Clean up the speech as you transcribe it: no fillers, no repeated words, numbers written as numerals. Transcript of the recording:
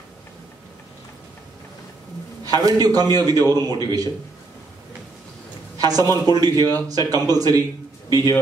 Haven't you come here with your own motivation? Has someone pulled you here, said compulsory, be here?